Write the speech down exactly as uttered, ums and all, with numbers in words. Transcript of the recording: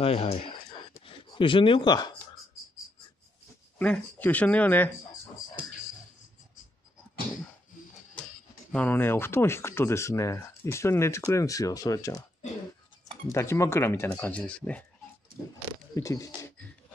はいはい。今日一緒に寝ようか。ね、今日一緒に寝ようね。あのね、お布団引くとですね、一緒に寝てくれるんですよ、そらちゃん。抱き枕みたいな感じですね。いていていて。